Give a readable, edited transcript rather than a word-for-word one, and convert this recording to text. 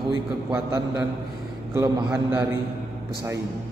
Kekuatan dan kelemahan dari pesaing.